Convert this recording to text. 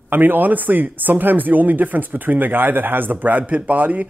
I mean, honestly, sometimes the only difference between the guy that has the Brad Pitt body